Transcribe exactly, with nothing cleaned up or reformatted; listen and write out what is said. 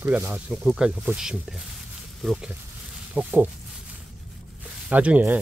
뿌리가 나왔으면 거기까지 덮어주시면 돼요. 이렇게 덮고 나중에.